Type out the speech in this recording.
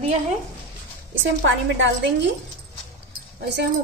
दिया है, इसे हम पानी में डाल देंगे और इसे हम।